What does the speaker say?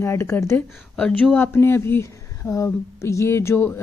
Add कर दे। और जो आपने अभी ये जो।